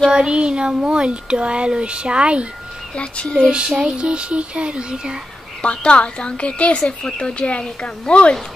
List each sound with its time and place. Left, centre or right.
0.1 s speech: right
3.0 s a woman's voice: left
3.4 s speech: right
5.6 s a woman's voice: left